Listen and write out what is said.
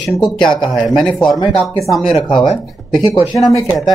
को क्या कहा है। मैंने फॉर्मेट आपके सामने रखा हुआ है। देखिए क्वेश्चन हमें कहता